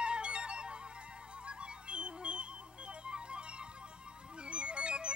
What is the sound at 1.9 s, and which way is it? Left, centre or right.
Music, right.